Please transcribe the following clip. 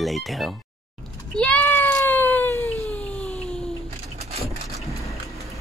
Later. Yay!